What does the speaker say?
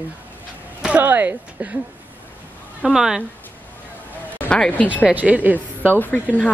Toys. Come on. All right, Peach Patch, it is so freaking hot.